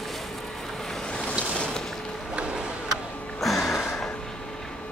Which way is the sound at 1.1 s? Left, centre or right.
Left.